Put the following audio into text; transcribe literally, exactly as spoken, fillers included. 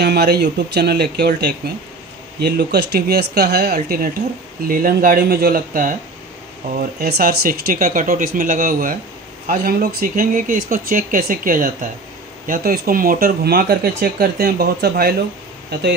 हमारे YouTube channel एकेवल take में। ये लुकस T V S का है अल्टरनेटर, लीलन गाड़ी में जो लगता है, और S R sixty का कटआउट इसमें लगा हुआ है। आज हम लोग सीखेंगे कि इसको चेक कैसे किया जाता है। या तो इसको मोटर घुमा करके चेक करते हैं बहुत से भाई लोग, या तो।